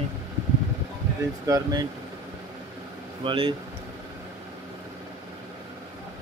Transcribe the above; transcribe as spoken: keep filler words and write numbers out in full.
پرنس گارمنٹ والے۔